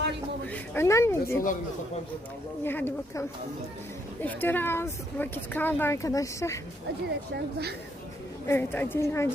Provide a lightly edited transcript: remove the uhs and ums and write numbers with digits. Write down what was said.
Önden mi gideyim? İyi, hadi bakalım. İftara az vakit kaldı arkadaşlar. Acele etmem lazım. Evet, acele.